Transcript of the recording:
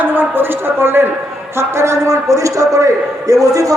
আঞ্জুমান প্রতিষ্ঠা করলেন। হাক্কানি আঞ্জুমান প্রতিষ্ঠা করে এই ওজিফা।